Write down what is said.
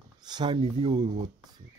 Сами виллы вот.